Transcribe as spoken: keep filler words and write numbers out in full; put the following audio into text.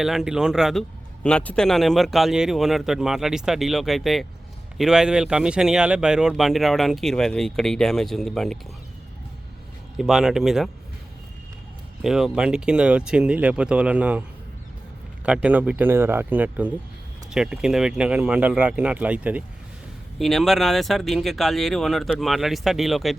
ఎలాంటి లోన్ రాదు. నచ్చితే నా నెంబర్ కాల్ చేయరి, ఓనర్ తోటి మాట్లాడిస్తా. డీలోకి అయితే ఇరవై ఐదు వేలు కమిషన్ ఇవ్వాలి. బై రోడ్ బండి రావడానికి ఇరవై ఐదు వేలు. ఇక్కడ ఈ డ్యామేజ్ ఉంది బండికి, ఈ బానటి మీద ఏదో బండి కింద వచ్చింది, లేకపోతే వాళ్ళన్న కట్టెనో బిట్టనో ఏదో రాకినట్టుంది. చెట్టు కింద పెట్టినా కానీ మండలు రాకినా అట్లా అవుతుంది. ఈ నెంబర్ నాదే సార్, దీనికే కాల్ చేయరి, ఓనర్ తోటి మాట్లాడిస్తా. డీలోకి అయితే.